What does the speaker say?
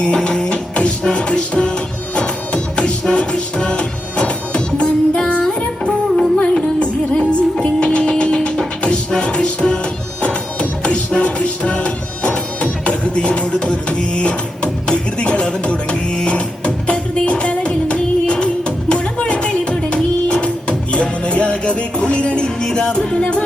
കൃഷ്ണ കൃഷ്ണ കൃഷ്ണ കൃഷ്ണ. മന്ദാരപ്പൂമണം നിറഞ്ഞു തിങ്ങി. കൃഷ്ണ കൃഷ്ണ കൃഷ്ണ കൃഷ്ണ. പ്രകൃതിയും ഒടുത്തൊരുങ്ങി, വികൃതികൾ അവൻ തുടങ്ങി. തകൃതിയിൽ തലകിലുങ്ങി മുളകുഴ കളി തുടങ്ങി. യമുനയാകവെ കുളിരണിഞ്ഞിതാ.